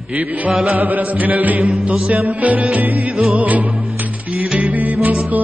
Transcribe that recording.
Y palabras que en el viento se han perdido y vivimos con.